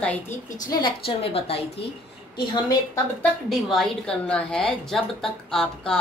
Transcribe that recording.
बताई थी, पिछले लेक्चर में बताई थी कि हमें तब तक डिवाइड करना है जब तक आपका